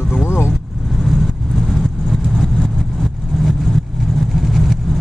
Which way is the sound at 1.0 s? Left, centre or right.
Centre.